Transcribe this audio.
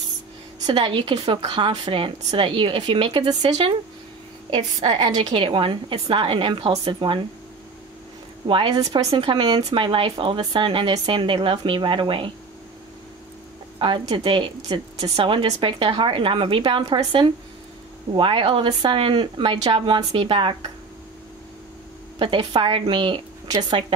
So that you can feel confident, so that you, if you make a decision, it's an educated one. It's not an impulsive one. Why is this person coming into my life all of a sudden and they're saying they love me right away? Did someone just break their heart and I'm a rebound person? Why all of a sudden my job wants me back, but they fired me just like that?